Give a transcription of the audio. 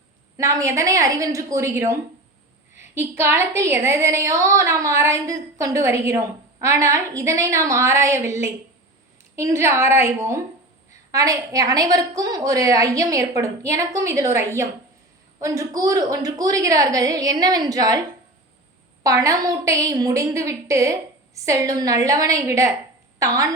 நாம் எதனை அறிவென்று கூறுகிறோம்? இக்காலத்தில் எதெதனையோ நாம் ஆராய்ந்து கொண்டு வருகிறோம். ஆனால் இதனை நாம் ஆராயவில்லை. இன்று ஆராய்வோம். அனைவருக்கும் ஒரு ஐயம் ஏற்படும். எனக்கும் இதில் ஒரு ஐயம். ஒன்று கூறுகிறார்கள் என்னவென்றால், பணமூட்டையை முடிந்துவிட்டு செல்லும் நல்லவனை விட தான்.